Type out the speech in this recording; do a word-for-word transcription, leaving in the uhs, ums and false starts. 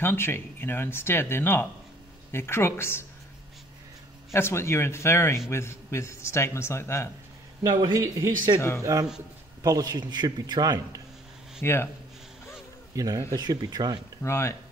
Country, you know, instead they're not. They're crooks. That's what you're inferring with, with statements like that. No, well, he, he said So- that um, politicians should be trained. Yeah, You know, they should be trained. Right.